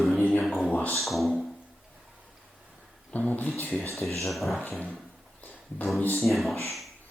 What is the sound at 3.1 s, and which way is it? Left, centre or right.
Speech, left.